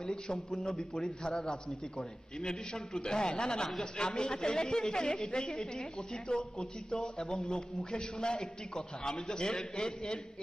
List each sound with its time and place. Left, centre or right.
0.3 s a man's voice: left
1.3 s a man's voice: centre
2.4 s a man's voice: centre